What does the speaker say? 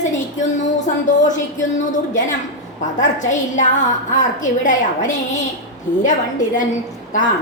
വ്യസനിക്കുന്നു സന്തോഷിക്കുന്നു ദുർജനം. പതർച്ചയില്ല ആർക്കിവിടെ അവനെ ധീരപണ്ഡിതൻ.